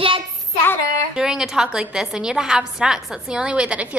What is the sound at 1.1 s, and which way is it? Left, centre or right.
A woman's voice, centre.